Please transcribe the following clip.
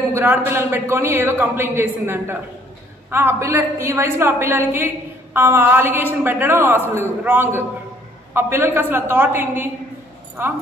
ముగ్గురు ఆడపిల్లలు పెట్టుకొని ఏదో కంప్లైంట్ చేసిందంట. ఆ పిల్ల ఈ వయసులో ఆ పిల్లలకి అలిగేషన్ పెట్టడం అసలు రాంగ్. ఆ పిల్లలకి అసలు ఆ థాట్ ఏంది?